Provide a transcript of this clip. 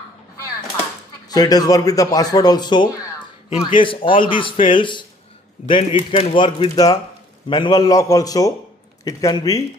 So it has worked with the password also. In case all this fails, then it can work with the manual lock also. It can be.